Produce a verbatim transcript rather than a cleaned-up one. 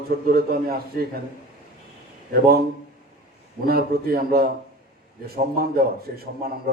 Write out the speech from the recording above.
বছর ধরে তো আমি আসছি এখানে এবং ওনার প্রতি আমরা যে সম্মান দেওয়া, সেই সম্মান আমরা।